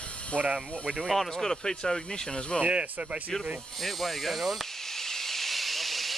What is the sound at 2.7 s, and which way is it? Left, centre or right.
Speech, right.